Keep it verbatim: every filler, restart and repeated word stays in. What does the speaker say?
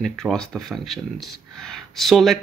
Across the functions. So let